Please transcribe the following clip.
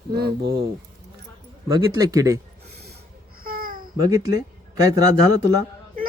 बाबो, बघितले किडे? बघितले? काय त्रास झाला तुला?